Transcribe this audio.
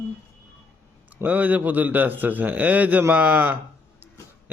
ওই যে পুতুলটা আসতেছে, এই যে মা।